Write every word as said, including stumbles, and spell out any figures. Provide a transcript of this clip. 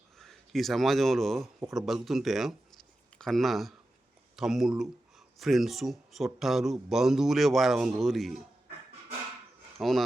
ఈ సమాజంలో ఒకడు బతుకుతుంటే కన్నా తమ్ముళ్ళు, ఫ్రెండ్సు, చుట్టాలు, బంధువులే వారం రోజులు. అవునా?